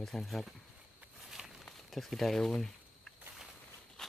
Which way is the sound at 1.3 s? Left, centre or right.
Centre.